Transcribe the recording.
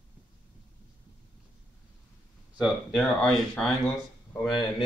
So there are your triangles. Hope I didn't